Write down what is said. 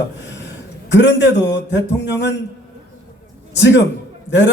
그런데도 대통령은 지금